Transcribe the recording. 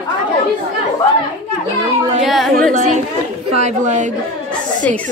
Yeah, 4 leg, 5 leg, 6.